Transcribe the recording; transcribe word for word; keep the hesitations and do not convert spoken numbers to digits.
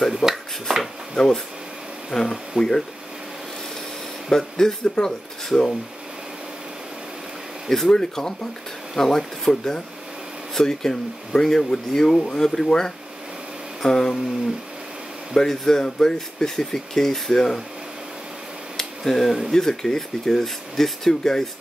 The box, so that was uh, weird. But this is the product, so it's really compact. I liked it for that, so you can bring it with you everywhere. Um, but it's a very specific case, uh, uh, user case, because these two guys.